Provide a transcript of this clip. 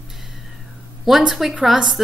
Once we cross the